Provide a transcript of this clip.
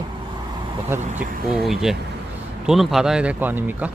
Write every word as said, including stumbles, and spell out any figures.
뭐 사진 찍고 이제 돈은 받아야 될 거 아닙니까?